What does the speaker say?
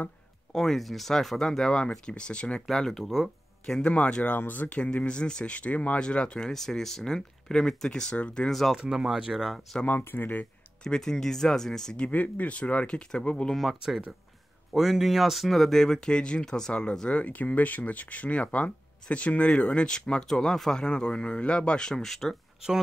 17. sayfadan devam et gibi seçeneklerle dolu, kendi maceramızı kendimizin seçtiği Macera Tüneli serisinin Piramitteki Sır, Deniz Altında Macera, Zaman Tüneli, Tibet'in Gizli Hazinesi gibi bir sürü harika kitabı bulunmaktaydı. Oyun dünyasında da David Cage'in tasarladığı, 2005 yılında çıkışını yapan, seçimleriyle öne çıkmakta olan Fahrenheit oyunuyla başlamıştı. Sonra